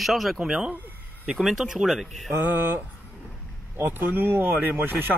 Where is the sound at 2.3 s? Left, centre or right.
Right.